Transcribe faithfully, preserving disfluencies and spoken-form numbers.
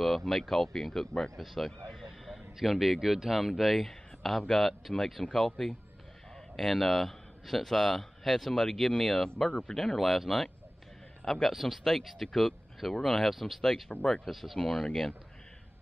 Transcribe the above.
Uh, make coffee and cook breakfast. So it's gonna be a good time today. I've got to make some coffee, and uh, since I had somebody give me a burger for dinner last night, I've got some steaks to cook, so we're gonna have some steaks for breakfast this morning again.